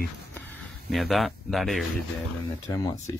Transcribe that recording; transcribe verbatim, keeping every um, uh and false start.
Now that, that area there, then the termites see.